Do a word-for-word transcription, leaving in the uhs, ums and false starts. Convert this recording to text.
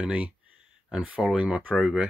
And following my progress.